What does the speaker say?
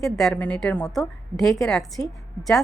1.5 মিনিটের মতো ঢেকে রাখছি। জাস্ট।